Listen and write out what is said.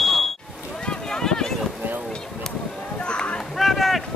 Like a well.